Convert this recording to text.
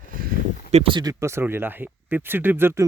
Pepsi drip पसरवलेला आहे. Pepsi drip जर तुम्ही